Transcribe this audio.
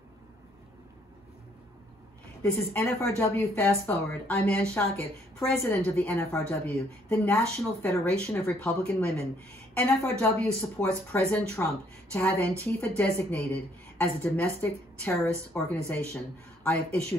This is NFRW Fast Forward. I'm Ann Schockett, president of the NFRW, the National Federation of Republican Women. NFRW supports President Trump to have Antifa designated as a domestic terrorist organization. I have issued